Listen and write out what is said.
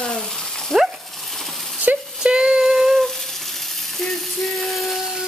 Look! Choo-choo! Choo-choo!